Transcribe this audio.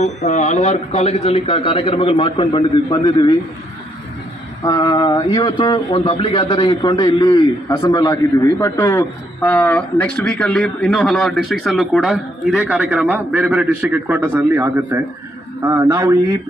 ಹಲವಾರು ಕಾಲೇಜಲ್ಲಿ ಕಾರ್ಯಕ್ರಮಗಳು ಮಾಡ್ಕೊಂಡು ಬಂದಿದ್ದೀವಿ. ಇವತ್ತು ಒಂದು ಪಬ್ಲಿಕ್ ಗ್ಯಾದರಿಂಗ್ ಇಟ್ಕೊಂಡು ಇಲ್ಲಿ ಅಸೆಂಬಲ್ ಆಗಿದ್ದೀವಿ. ಬಟ್ ನೆಕ್ಸ್ಟ್ ವೀಕಲ್ಲಿ ಇನ್ನೂ ಹಲವಾರು ಡಿಸ್ಟ್ರಿಕ್ಟ್ಸಲ್ಲೂ ಕೂಡ ಇದೇ ಕಾರ್ಯಕ್ರಮ ಬೇರೆ ಬೇರೆ district head quarters ಅಲ್ಲಿ ಆಗುತ್ತೆ. ನಾವು ಈ